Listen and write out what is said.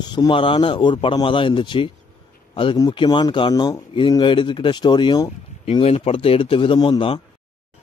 சுமாரான ஒரு படமாக தான் இருந்துச்சு. அதுக்கு முக்கியமான காரணம் இவங்க எடுத்துக்கிட்ட ஸ்டோரியும் இவங்க இந்த படத்தை எடுத்த விதமும் தான்.